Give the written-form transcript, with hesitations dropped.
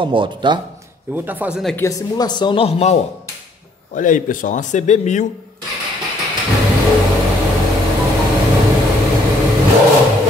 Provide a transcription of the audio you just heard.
Moto, tá? Eu vou estar fazendo aqui a simulação normal, ó. Olha aí, pessoal, uma CB1000.